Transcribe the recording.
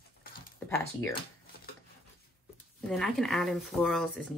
the past year. And then I can add in florals as